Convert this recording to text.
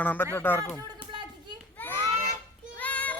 കാണാൻ പറ്റില്ല ആർക്കും.